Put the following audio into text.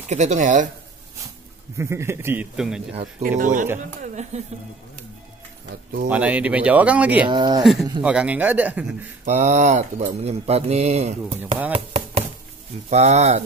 Kita hitung ya. Dihitung aja. Satu. Satu. Mana ini di meja orang lagi ya? Orangnya nggak ada. Empat. Coba ini empat nih. Aduh, banyak banget. Empat.